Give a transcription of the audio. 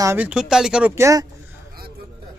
Avtomobil to'rttalik korobka.